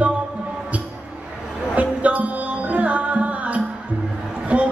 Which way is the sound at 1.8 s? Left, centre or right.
Right.